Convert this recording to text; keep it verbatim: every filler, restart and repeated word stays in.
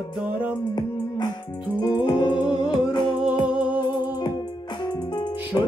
دارم تو را.